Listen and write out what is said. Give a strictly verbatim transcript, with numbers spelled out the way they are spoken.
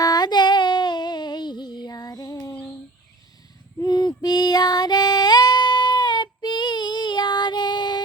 দে হিয়ারে, পিয়ারে পিয়ারে।